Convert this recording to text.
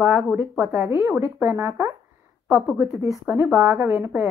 బాగా ఉడికిపోతుంది. ఉడికిపోయినాక పప్పు గుత్తి తీసుకొని బాగా.